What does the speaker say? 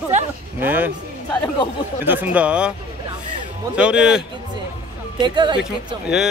네. 촬영 거부. 괜찮습니다. 자, 우리 대가가 있겠죠. 예.